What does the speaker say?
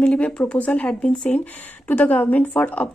লিখবে, proposal had been sent to the government for.